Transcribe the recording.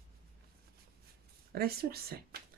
Resurse.